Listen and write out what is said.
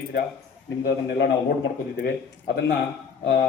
ಇದ್ದೀರಾ, ನಿಮ್ದು ಅದನ್ನೆಲ್ಲ ನಾವು ನೋಟ್ ಮಾಡ್ಕೊಂಡಿದ್ದೇವೆ. ಅದನ್ನು.